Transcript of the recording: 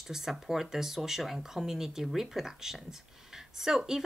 To support the social and community reproductions. So even